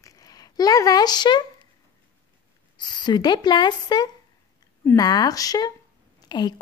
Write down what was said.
La vache se déplace, marche et